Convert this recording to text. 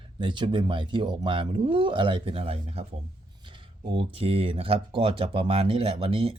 ในชุดใหม่ๆที่ออกมาไม่รู้อะไรเป็นอะไรนะครับผม โอเคนะครับ ก็จะประมาณนี้แหละวันนี้